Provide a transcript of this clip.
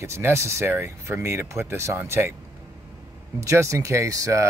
It's necessary for me to put this on tape, just in case.